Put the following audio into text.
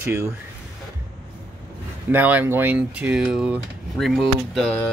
Now I'm going to remove the